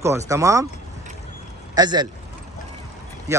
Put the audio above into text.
كونز، تمام؟ ازل. يلا.